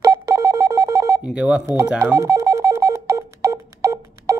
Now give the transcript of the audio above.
You can go up or down.